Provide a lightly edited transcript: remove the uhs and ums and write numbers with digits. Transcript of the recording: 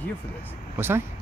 Here for this. Was I?